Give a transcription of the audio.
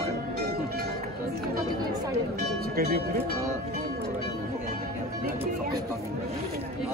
कतिको एक्साइटेड हुनुहुन्छ?